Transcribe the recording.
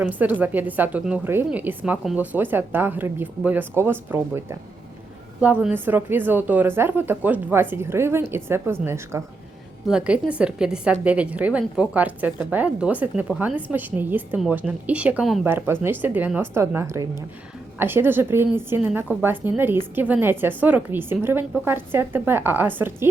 Сир за 51 гривню із смаком лосося та грибів. Обов'язково спробуйте. Плавлений сирок від Золотого резерву також 20 гривень, і це по знижках. Блакитний сир 59 гривень по картці АТБ, досить непоганий, смачний, їсти можна. І ще камамбер по знижці 91 гривня. А ще дуже приємні ціни на ковбасні нарізки. Венеція 48 гривень по картці АТБ, а асорті.